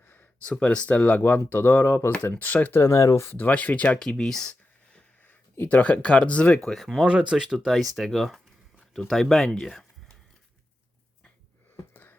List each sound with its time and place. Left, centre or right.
0.4 s speech: left
0.9 s speech: left
1.2 s speech: left
2.4 s speech: left
2.7 s speech: left
3.3 s speech: left
4.2 s speech: centre
5.3 s speech: left
6.7 s speech: centre
7.0 s speech: right
7.7 s speech: centre